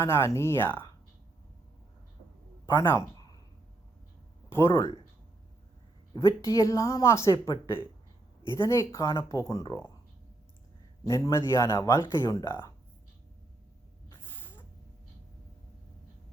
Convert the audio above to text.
நானா நீயா? பணம், பொருள் இவற்றையெல்லாம் ஆசைப்பட்டு இதனை காணப்போகின்றோம். நிம்மதியான வாழ்க்கையுண்டா?